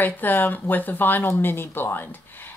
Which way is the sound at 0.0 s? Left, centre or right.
Left.